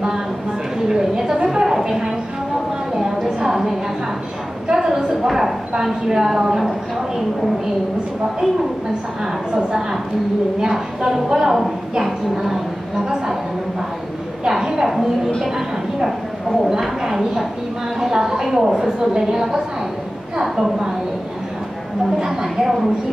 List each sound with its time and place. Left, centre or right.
0.8 s a woman's voice: centre
1.5 s a sound: centre
3.3 s a sound: centre
4.6 s a woman's voice: centre
9.2 s a woman's voice: centre
22.2 s a woman's voice: centre